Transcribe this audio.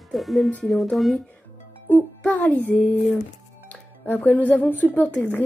même s'il est endormi ou paralysé. Après, nous avons Super.